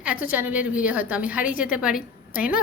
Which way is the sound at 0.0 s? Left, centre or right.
Centre.